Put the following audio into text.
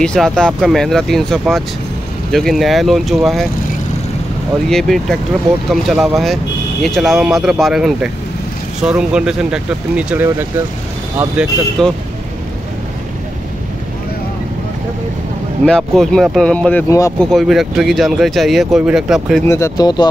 तीसरा आता है आपका महिंद्रा 305, जो कि नया लॉन्च हुआ है और ये भी ट्रैक्टर बहुत कम चला हुआ है। ये चला हुआ मात्र 12 घंटे। Showroom condition tractor, पिन्नी चढ़े हुए ट्रैक्टर आप देख सकते हो। मैं आपको उसमें अपना नंबर दे दूँगा, आपको कोई भी ट्रैक्टर की जानकारी चाहिए, कोई भी ट्रैक्टर आप खरीदना चाहते हो तो।